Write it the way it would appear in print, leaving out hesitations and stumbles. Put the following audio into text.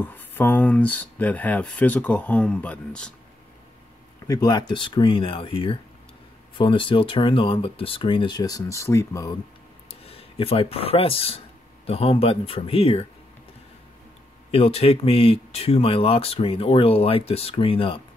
Phones that have physical home buttons. Let me black the screen out here. Phone is still turned on, but the screen is just in sleep mode. If I press the home button from here, it'll take me to my lock screen, or it'll light the screen up.